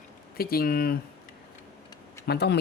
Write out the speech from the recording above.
ที่จริง มันต้อง